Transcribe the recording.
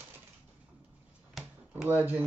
Legend.